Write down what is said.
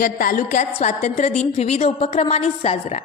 तालुक्यात स्वातंत्र्य दिन विविध उपक्रमांनी साजरा.